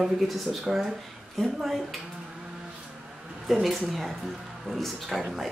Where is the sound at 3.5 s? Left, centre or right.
Centre.